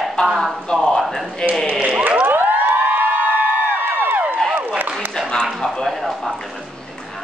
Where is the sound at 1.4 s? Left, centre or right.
Left.